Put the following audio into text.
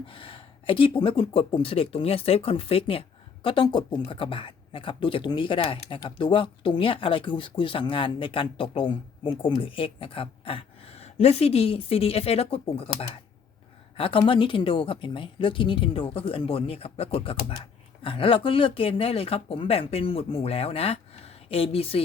ไอ้ที่ผมให้คุณกดปุ่ม select ตรงเนี้ย save config เนี่ยก็ต้องกดปุ่มกากบาทนะครับ ดูจากตรงนี้ก็ได้นะครับ ดูว่าตรงเนี้ยอะไรคือคุณสั่งงานในการตกลงวงกลมหรือ X นะครับอ่ะ เลือก CD CDFS แล้วกดปุ่มกากบาท หาคำว่า Nintendo ครับเห็นไหมเลือกที่ Nintendo ก็คืออันบนนี่ครับแล้วกดกากบาทอ่ะแล้วเราก็เลือกเกมได้เลยครับ ผมแบ่งเป็นหมวดหมู่แล้วนะ A B C.